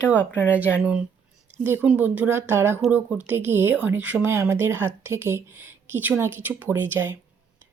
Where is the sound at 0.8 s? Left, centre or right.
Centre.